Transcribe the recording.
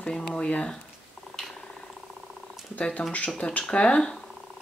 Wyjmuję tutaj tą szczoteczkę.